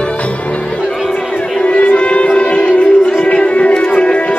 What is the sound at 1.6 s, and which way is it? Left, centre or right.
Music, left.